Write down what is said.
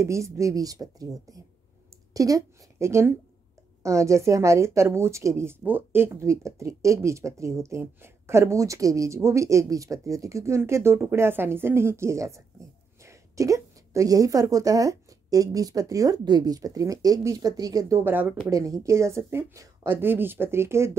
बीज द्विबीजपत्री होते हैं, ठीक है। लेकिन जैसे हमारे तरबूज के बीज वो एक बीजपत्री होते हैं, खरबूज के बीज वो भी एक बीजपत्री होती है, क्योंकि उनके दो टुकड़े आसानी से नहीं किए जा सकते, ठीक है। तो यही फर्क होता है एक बीजपत्री और द्विबीजपत्री में। एक बीजपत्री के दो बराबर टुकड़े नहीं किए जा सकते और द्विबीजपत्री के